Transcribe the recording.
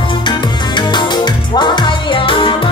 (no speech)